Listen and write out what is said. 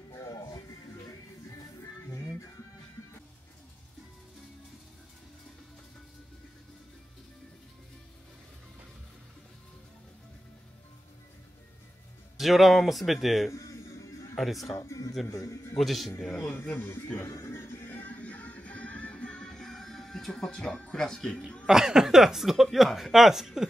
ジオラマもすべてあれですか、全部ご自身でやられて。もう全部作りました。一応こっちがクラシケーキ。あ、すごい。あ、そう。